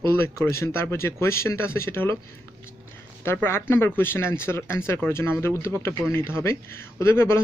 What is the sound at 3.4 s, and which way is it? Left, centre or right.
Speech, left.